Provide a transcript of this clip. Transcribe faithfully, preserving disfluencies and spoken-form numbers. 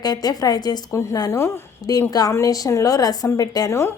అయితే ఫ్రై చేసుకుంటున్నాను. దీని కాంబినేషన్లో రసం పెట్టాను.